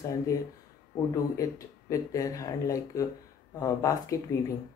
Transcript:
Are there who do it with their hand, like basket weaving.